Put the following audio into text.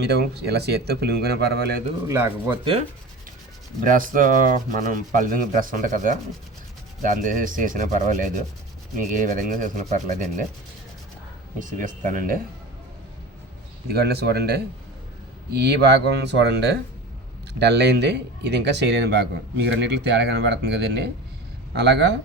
మీరు ఇలా చేత్తో పులుముకున్నా పర్వాలేదు, లేకపోతే బ్రష్ మనం పళ్ళు బ్రష్ ఉంది కదా, దాన్ని చేసినా పర్వాలేదు. మీకు ఏ విధంగా చేసినా పర్వాలేదండి. మీకు చూపిస్తానండి. ఇదిగోండి చూడండి, ఈ భాగం చూడండి డల్ అయింది, ఇది ఇంకా చేయలేని భాగం. మీకు రెండింటికి తేడా కనబడుతుంది కదండి. అలాగా.